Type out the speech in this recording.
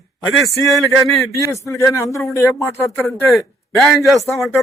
అదే సిఐలు కానీ డిఎస్పీలు కానీ అందరూ కూడా ఏం మాట్లాడతారంటే న్యాయం చేస్తామంటారు.